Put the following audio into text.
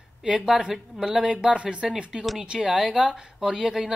एक बार फिर से निफ्टी को नीचे आएगा और ये कहीं ना।